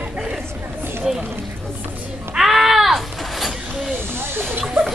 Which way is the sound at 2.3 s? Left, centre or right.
Centre.